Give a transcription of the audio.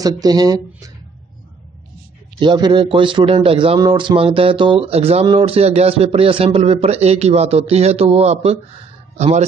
सकते हैं। या फिर कोई student exam notes मांगता है तो एग्ज़ाम नोट्स या गैस पेपर या सैम्पल पेपर एक ही बात होती है, तो वो आप हमारे।